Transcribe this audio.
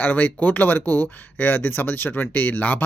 60 కోట్ల వరకు దీనికి సంబంధించినటువంటి లాభ.